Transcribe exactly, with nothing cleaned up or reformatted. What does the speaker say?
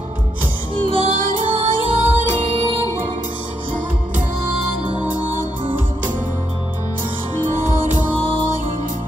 バラよりも儚くて脆い。